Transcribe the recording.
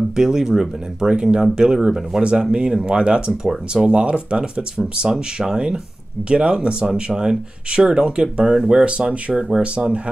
Bilirubin and breaking down bilirubin. What does that mean and why that's important? So a lot of benefits from sunshine. Get out in the sunshine. Sure, don't get burned. Wear a sunshirt, wear a sun hat.